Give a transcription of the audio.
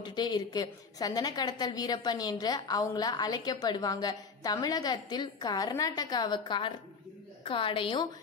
இருக்கு. சந்தன கடத்தல் வீரப்பன் என்று அவங்கள அழைக்கப்படுவாங்க. தமிழகத்தில் கர்நாடகாவை காடையும்.